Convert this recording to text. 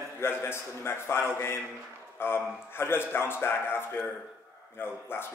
You guys advanced to the NEWMAC final game. How did you guys bounce back after last week?